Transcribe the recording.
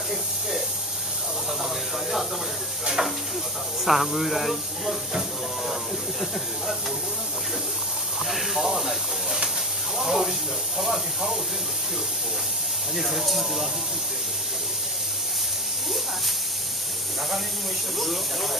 侍。皮がないと。皮が美味しいんだよ。皮を全部つけようとこう。 아니, 그렇지. 長ネギも一緒に。